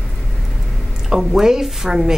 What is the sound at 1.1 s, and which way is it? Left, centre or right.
A woman's voice, centre.